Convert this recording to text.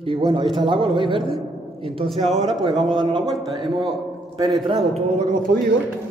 Y bueno, ahí está el agua, lo veis verde. Entonces ahora pues vamos a darnos la vuelta. Hemos penetrado todo lo que hemos podido.